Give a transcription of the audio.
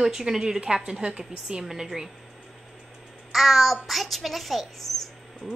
What you're going to do to Captain Hook if you see him in a dream? I'll punch him in the face.